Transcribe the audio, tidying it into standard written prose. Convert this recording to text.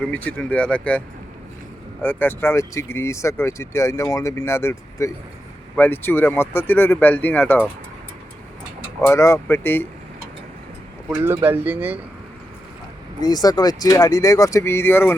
നിർമ്മിച്ചിട്ടുണ്ട്. അതൊക്കെ എക്സ്ട്രാ വെച്ച് ഗ്രീസൊക്കെ വെച്ചിട്ട് അതിന്റെ മുകളിൽ പിന്നെ അത് എടുത്ത് വലിച്ചൂര. മൊത്തത്തിലൊരു ബെൽഡിങ് കേട്ടോ. ഓരോ പെട്ടി ഫുള്ള് ബെൽഡിങ് ഗ്രീസൊക്കെ വെച്ച് അടിയിലേക്ക് കുറച്ച് വീതി കുറവുണ്ട്.